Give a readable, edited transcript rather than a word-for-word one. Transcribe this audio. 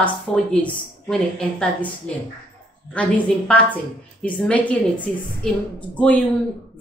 Past 4 years when he entered this lane, and he's imparting, he's making it, he's going.